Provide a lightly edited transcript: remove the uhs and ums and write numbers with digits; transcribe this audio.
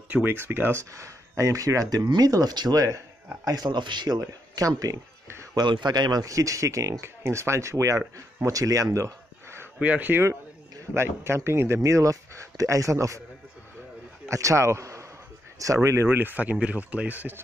2 weeks because I am here at the middle of Chile, island of Chile, camping. Well, in fact, I am hitchhiking. In Spanish, we are mochileando. We are here, like camping in the middle of the island of Achao. It's a really, really fucking beautiful place. It's